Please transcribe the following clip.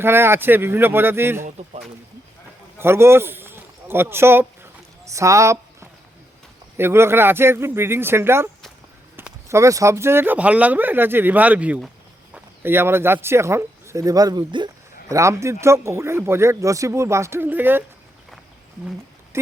এখানে আছে বিভিন্ন প্রজাতির খরগোশ, কচ্ছপ, সাপ, এগুলো এখানে আছে। একটু ব্রিডিং সেন্টার। তবে সবচেয়ে যেটা ভালো লাগবে এটা হচ্ছে রিভার ভিউ। এই আমরা যাচ্ছি এখন সেই রিভার ভিউতে। Ramtirtha crocodile project, Jashipur bus stand থেকে।